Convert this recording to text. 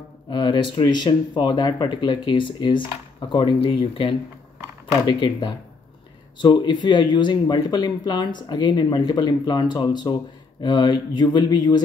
restoration for that particular case is, accordingly you can fabricate that. So if you are using multiple implants, again in multiple implants also you will be using